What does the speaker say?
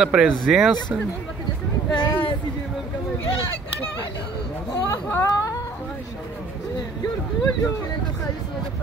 A presença. Que orgulho!